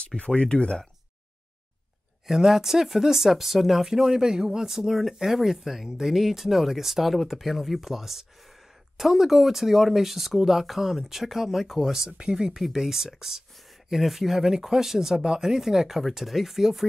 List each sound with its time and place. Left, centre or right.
0.0 s speech: left
2.2 s speech: centre
12.2 s speech: centre